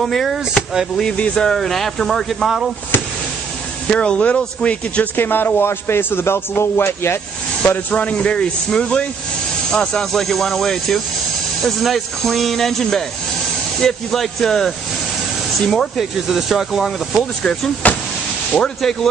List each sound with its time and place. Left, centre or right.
0.0 s speech: centre
1.1 s speech: left
1.4 s speech: centre
3.9 s speech: centre
5.1 s a man's voice: left
7.9 s speech: left
10.1 s speech: centre
16.0 s speech: centre
17.8 s speech: left
18.5 s speech: centre